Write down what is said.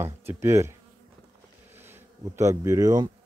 Теперь вот так берем.